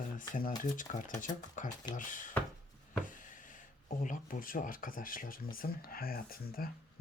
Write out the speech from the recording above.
Senaryo çıkartacak kartlar. Oğlak Burcu arkadaşlarımızın hayatında.